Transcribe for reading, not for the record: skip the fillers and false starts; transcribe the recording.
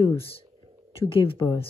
To give birth.